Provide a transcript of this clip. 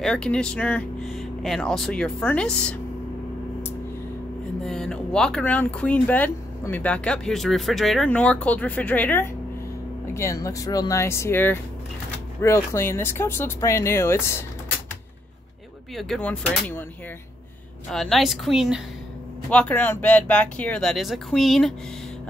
Air conditioner and also your furnace. And then walk around queen bed. Let me back up. Here's the refrigerator, Norcold refrigerator. Again, looks real nice here. Real clean. This couch looks brand new. It would be a good one for anyone here. Nice queen walk around bed back here. That is a queen.